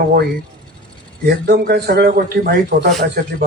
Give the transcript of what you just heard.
होईल एकदम काय सगळ्या गोष्टी माहीत होतात अशातली.